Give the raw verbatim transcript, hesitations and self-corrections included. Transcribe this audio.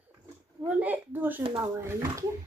Вони дуже маленькі.